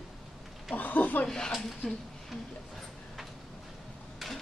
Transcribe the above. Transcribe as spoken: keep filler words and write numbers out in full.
Oh my god.